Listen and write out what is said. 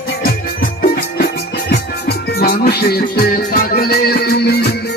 মানুষেতে থাকলে তুমি।